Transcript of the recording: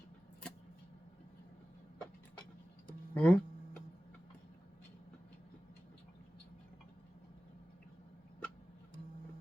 Hmm?